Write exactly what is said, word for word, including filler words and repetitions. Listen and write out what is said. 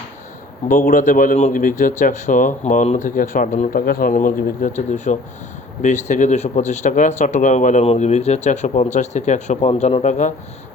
বগুড়াতে ব্রয়লার মুরগি বিক্রি হচ্ছে একশো বাউন্ন থেকে একশো আটান্ন টাকা। সোনালী মুরগি বিক্রি হচ্ছে দুশো বিশ থেকে দুশো পঁচিশ টাকা। চট্টগ্রামে ব্রয়লার মুরগি বিক্রি হচ্ছে একশো পঞ্চাশ থেকে একশো পঞ্চান্ন টাকা।